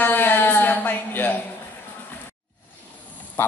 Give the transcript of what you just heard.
Ayo siapa ini? Ya.